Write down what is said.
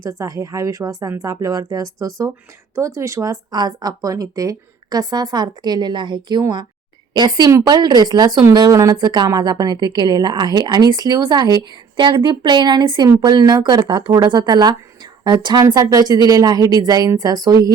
आहे हा विश्वास त्यांचा आपल्यावरती असतो. सो तोच विश्वास आज आपण इथे कसा सार्थ केलेला आहे किंवा या सिम्पल ड्रेसला सुंदर बनवण्याचं काम आज आपण इथे केलेलं आहे. आणि स्लीव्ज आहे ते अगदी प्लेन आणि सिम्पल न करता थोडासा त्याला छानसा टच दिलेला आहे डिझाईनचा. सो ही.